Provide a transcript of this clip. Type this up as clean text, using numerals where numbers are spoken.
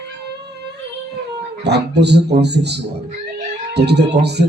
বাঘ বলছে কনসেপচুয়াল, প্রতিটা কনসেপ্ট।